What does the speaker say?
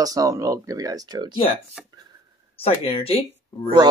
Us know and we'll give you guys codes. Yeah. Psychic Energy.